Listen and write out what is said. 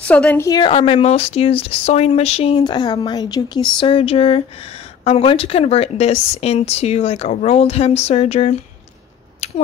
So then here are my most used sewing machines. I have my Juki serger. I'm going to convert this into like a rolled hem serger.